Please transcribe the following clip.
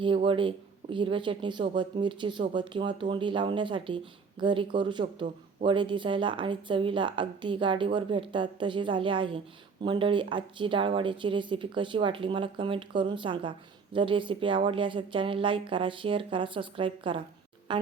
हे वडे हिरव्या चटणीसोबत, मिरचीसोबत किंवा तोंडी लावण्यासाठी घरी करू शकतो. वडे दिसायला आणि चवीला अगदी गाडीवर भेटतात तसे झाले आहे. मंडळी, आजची डाळवड्याची रेसिपी कशी वाटली मला कमेंट करून सांगा. जर रेसिपी आवडली असेल चॅनल लाईक करा, शेअर करा, सबस्क्राईब करा.